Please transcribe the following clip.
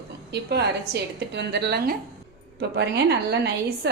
இப்போ அரைச்சி எடுத்துகிட்டு வந்துடலாங்க. இப்போ பாருங்கள், நல்லா நைஸாக.